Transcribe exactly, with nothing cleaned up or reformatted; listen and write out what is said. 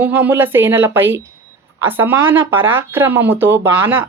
సమూహముల సేనలపై అసమాన పరాక్రమముతో బాణ.